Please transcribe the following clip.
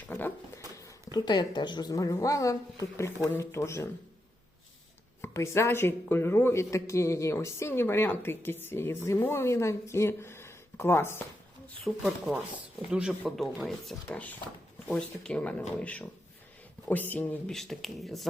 Да? Тут я теж розмалювала, тут прикольні теж пейзажі, кольорові такі є осінні варіанти, якісь і зимові навіть є. Клас, супер клас. Дуже подобається теж. Ось такий у мене вийшов. Осінній більш такий.